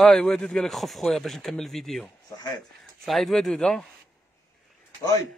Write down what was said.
هاي ودود قال لك خف خويا باش نكمل الفيديو. صحيت. صحيت ودود. ها. هاي.